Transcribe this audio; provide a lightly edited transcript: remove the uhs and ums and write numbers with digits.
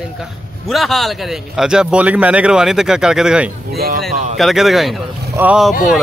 इनका बुरा हाल करेंगे। अच्छा, बॉलिंग मैंने करवानी तो करके दिखाई, करके दिखाई। आ बॉल।